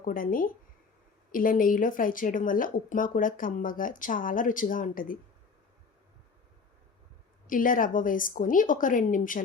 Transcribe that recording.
కూడాని. ఇలా నెయ్యిలో ఫ్రై చేయడం వల్ల ఉప్మా కూడా కమ్మగా చాలా రుచిగా ఉంటుంది. ఇలా రవ్వ వేసుకొని ఒక 2 నిమిషాల.